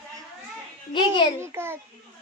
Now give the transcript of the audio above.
Gigil.